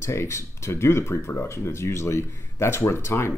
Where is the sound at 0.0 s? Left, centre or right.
Left.